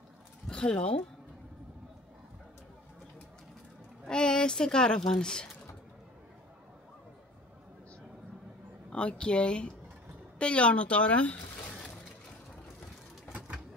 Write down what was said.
Hello. Σε caravans. Οκ. Τελειώνω τώρα.